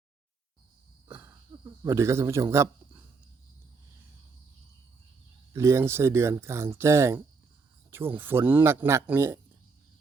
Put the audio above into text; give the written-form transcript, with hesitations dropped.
สวัสดีครับท่านผู้ชมครับ เลี้ยงไส้เดือนกลางแจ้ง ช่วงฝนหนักๆนี้